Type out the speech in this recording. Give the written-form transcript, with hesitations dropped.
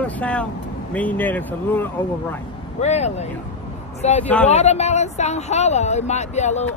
Sound mean that it's a little overripe. Really? Yeah. So if your watermelon sound hollow, it might be a little